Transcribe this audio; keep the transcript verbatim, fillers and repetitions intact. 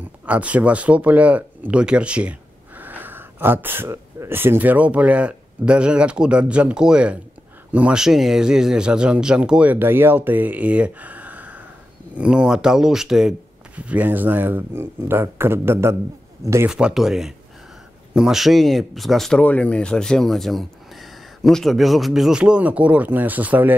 От Севастополя до Керчи, от Симферополя, даже откуда, от Джанкоя, на машине я ездил от Джанкоя до Ялты и, ну, от Алушты, я не знаю, до, до, до, до Евпатории. На машине, с гастролями, со всем этим. Ну что, безусловно, курортная составляющая.